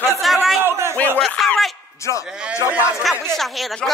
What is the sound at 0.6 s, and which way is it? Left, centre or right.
Speech, right.